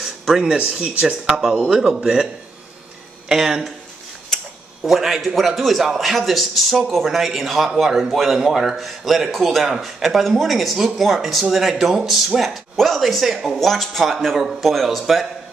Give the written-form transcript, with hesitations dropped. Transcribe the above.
Bring this heat just up a little bit, and what I'll do is I'll have this soak overnight in hot water, in boiling water, let it cool down, and by the morning it's lukewarm, and so that I don't sweat. Well, they say a watch pot never boils, but